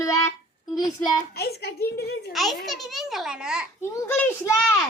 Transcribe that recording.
இங்கிலீஷ்ல? ஐஸ் கட்டின்னு. ஐஸ் கட்டி தான் சொல்லணும். இங்கிலீஷ்ல.